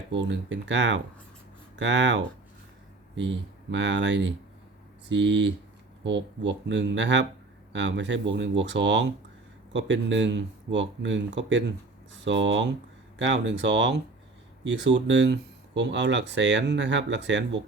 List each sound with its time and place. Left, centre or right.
0.1 s speech: right